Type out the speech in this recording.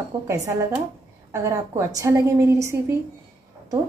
आपको कैसा लगा। अगर आपको अच्छा लगे मेरी रेसिपी तो।